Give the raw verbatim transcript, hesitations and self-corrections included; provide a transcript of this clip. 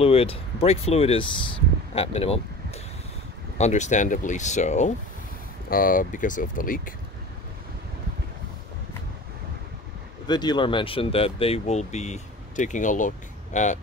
Fluid, brake fluid is at minimum, understandably so, uh, because of the leak. The dealer mentioned that they will be taking a look at